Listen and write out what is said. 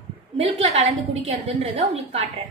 மில்கில் கலந்து குடிக்கிறதுன்றதை உங்களுக்கு காட்டுறேன்.